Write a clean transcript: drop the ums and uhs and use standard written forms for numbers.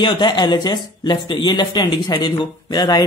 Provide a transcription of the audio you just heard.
ये होता है LHS left, ये लेफ्ट हैंड की साइड है, देखो मेरा राइट।